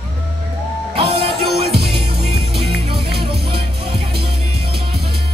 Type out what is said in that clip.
All I do is win, win, win, no matter what. Got money on my mind.